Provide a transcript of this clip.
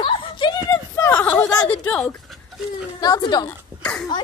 Did you just fart? Was that the dog? That's a dog.